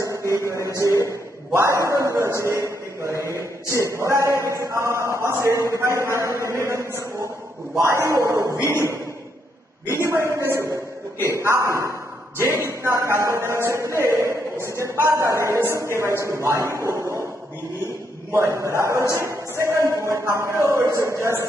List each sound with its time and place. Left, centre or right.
0.0 s a sound: right
1.5 s speech: right
9.8 s speech: right
18.3 s speech: right